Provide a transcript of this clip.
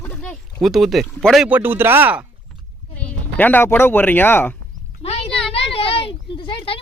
ஊற்று ஊற்று, புடவை போட்டு ஊத்துறா. ஏன்டா புடவை போடுறீங்க? இந்த சைடு.